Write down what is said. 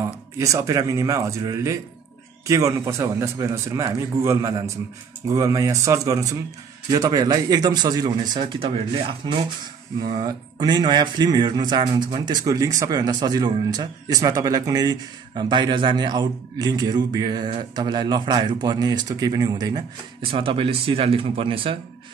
यस opera minima हजुरहरूले के गर्नुपर्छ भन्दा सबैभन्दा सुरुमा हामी गुगलमा जान्छौँ। गुगलमा यहाँ सर्च गर्छौँ। यो तपाईँहरूलाई एकदम सजिलो हुनेछ कि तपाईँहरूले आफ्नो कुनै नयाँ फिल्म हेर्नु चाहनुहुन्छ भने त्यसको लिङ्क सबैभन्दा सजिलो हुन्छ। यसमा तपाईँलाई कुनै बाहिर जाने आउट लिङ्कहरू, तपाईँलाई लफडाहरू पर्ने यस्तो केही पनि हुँदैन। यसमा तपाईँले सिधा लेख्नुपर्नेछ।